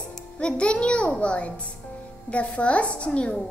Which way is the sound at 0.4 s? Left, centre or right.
Left.